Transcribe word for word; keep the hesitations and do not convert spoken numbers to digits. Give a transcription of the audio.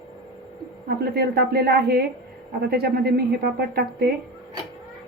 आपलं तेल तापलेलं आहे. आता त्याच्यामध्ये मी हे पापड टाकते.